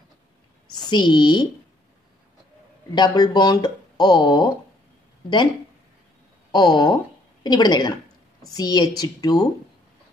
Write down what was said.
C double bond O, then O, പിന്നെ ഇവിടെ നിന്ന് എഴുതണം CH2.